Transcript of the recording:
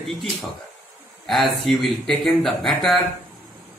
Pettifogger, as he will taken the matter.